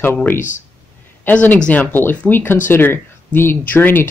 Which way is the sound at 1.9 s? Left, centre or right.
Left.